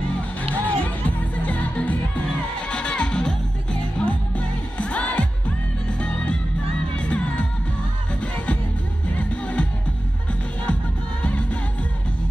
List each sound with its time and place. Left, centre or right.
0.4 s music: left
9.1 s music: left
11.2 s music: left